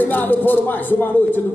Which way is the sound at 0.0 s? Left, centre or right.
Left.